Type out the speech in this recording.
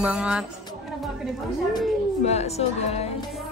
Banget. Bakso, guys.